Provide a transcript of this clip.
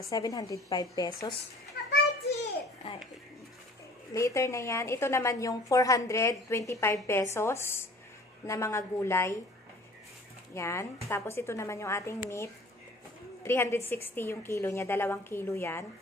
705 pesos. Ay, later na yan. Ito naman yung 425 pesos na mga gulay. Yan. Tapos ito naman yung ating meat. 360 yung kilo niya. 2 kilo yan.